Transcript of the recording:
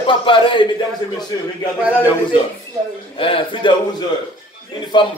Pas pareil, mesdames et messieurs, regardez Frida House. Frida House, une femme.